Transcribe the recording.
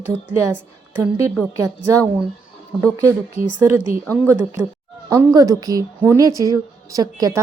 धुतल्यास थंडी डोक्यात जाऊन डोकेदुखी, सर्दी, अंगदुखी होण्याची शक्यता.